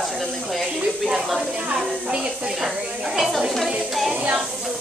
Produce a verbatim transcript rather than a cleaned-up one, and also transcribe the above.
Than the clay. I think if we had left it I think it's this part right here. Okay, so we get that. Yeah.